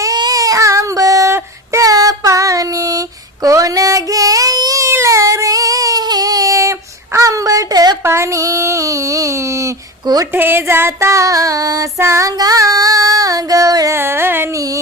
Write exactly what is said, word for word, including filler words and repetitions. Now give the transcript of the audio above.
आंबट पाणी, कोण घेईल रे हे आंबट पाणी? कुठे जाता सांगा गवळणी.